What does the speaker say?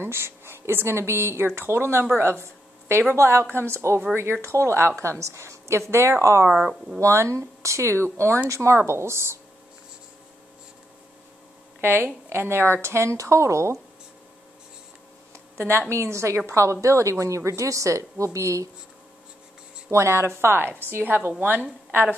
Is going to be your total number of favorable outcomes over your total outcomes. If there are 1, 2 orange marbles, okay, and there are 10 total, then that means that your probability when you reduce it will be 1 out of 5. So you have a 1 out of